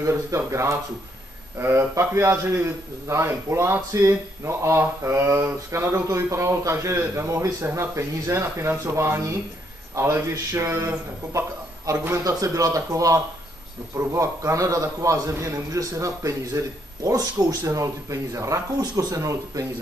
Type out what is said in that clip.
Univerzita v Grácu. Pak vyjádřili zájem Poláci, no a s Kanadou to vypadalo tak, že nemohli sehnat peníze na financování, ale když jako pak argumentace byla taková, no proboha, Kanada, taková země, nemůže sehnat peníze, Polsko už sehnalo ty peníze, Rakousko sehnalo ty peníze.